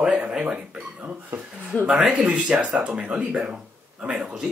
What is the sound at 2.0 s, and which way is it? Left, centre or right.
Speech, centre.